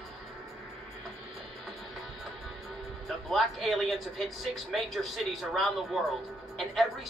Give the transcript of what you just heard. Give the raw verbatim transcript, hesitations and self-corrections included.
The black aliens have hit six major cities around the world, and every